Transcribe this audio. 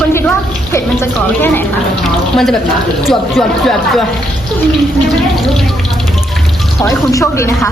คุณคิดว่าเห็ดมันจะกรอบแค่ไหนคะ มันจะแบบจวบจวบจวบจวบ ขอให้คุณโชคดีนะคะ